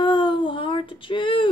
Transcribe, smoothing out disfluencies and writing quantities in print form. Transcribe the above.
hard to choose.